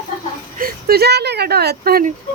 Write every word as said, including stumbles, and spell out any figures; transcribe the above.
तुझ्या आले का डोळ्यात पाणी?